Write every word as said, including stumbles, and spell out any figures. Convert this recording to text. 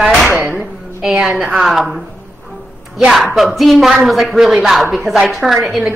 Dialed in, and um, yeah, but Dean Martin was like really loud because I turned in the.